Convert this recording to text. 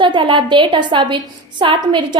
त्याला देठ असावीत. 7 मिरच्या.